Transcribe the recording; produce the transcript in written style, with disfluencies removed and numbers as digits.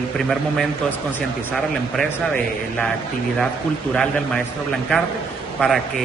El primer momento es concientizar a la empresa de la actividad cultural del maestro Blancarte para que